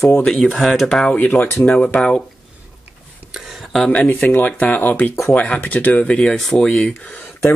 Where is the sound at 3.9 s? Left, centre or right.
Left.